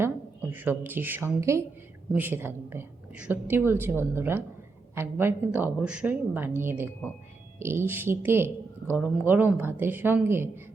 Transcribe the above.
ওই সবজির সঙ্গেই মিশে থাকবে। সত্যি বলছি বন্ধুরা, একবার কিন্তু অবশ্যই বানিয়ে দেখো। এই শীতে গরম গরম ভাতের সঙ্গে।